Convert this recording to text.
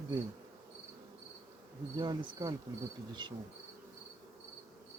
В ідеалі скальпель би підійшов.